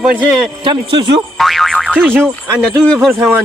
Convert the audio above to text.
પડશે. કેમ, શું શું? શું શું? આ નતું વેફર ખાવાનું.